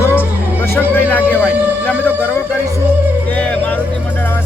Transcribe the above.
પ્રસંગ કંઈ ના કહેવાય. એટલે અમે તો ગર્વ કરીશું કે મારુતિ મંડળ આવા.